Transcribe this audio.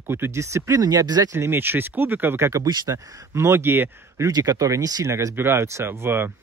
Какую-то дисциплину, не обязательно иметь 6 кубиков, и, как обычно, многие люди, которые не сильно разбираются в